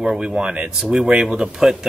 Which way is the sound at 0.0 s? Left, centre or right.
Centre.